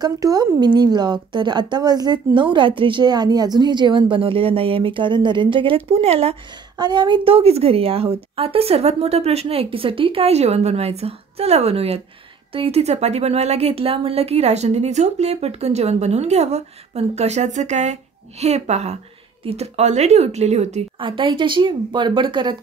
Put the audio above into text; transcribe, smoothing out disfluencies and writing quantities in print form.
Welcome to a mini vlog. तर आता वाजलेत 9 रात्रीचे आणि अजूनही जेवण बनवलेलं नाही आहे मी, कारण नरेंद्र गेलेत पुण्याला आणि आम्ही दोघीच घरी आहोत. आता सर्वात मोठा प्रश्न, एकटीसाठी काय जेवण बनवायचं? चला बनवूयात. तर इथे चपाती बनवायला घेतला, म्हणलं की राजनंदिनी झोपले, पटकन जेवण बनवून घ्यावं. पण कशाचं काय, हे पहा, ती तर ऑलरेडी उठलेली होती. आता हिच्याशी बडबड करत.